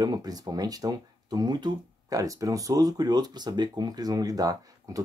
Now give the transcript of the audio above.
principalmente. Então, tô muito, cara, esperançoso, curioso para saber como que eles vão lidar com toda